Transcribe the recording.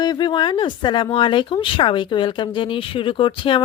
Everyone, আসসালামু আলাইকুম। সবাইকে welcome জানিয়ে শুরু করছি আমার।